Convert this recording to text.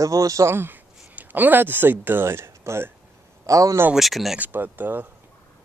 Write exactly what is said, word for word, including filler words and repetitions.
Or something. I'm gonna have to say dud, but I don't know which connects, but uh.